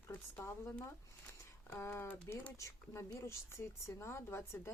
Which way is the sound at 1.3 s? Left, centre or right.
Left.